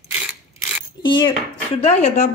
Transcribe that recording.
И сюда я добавлю.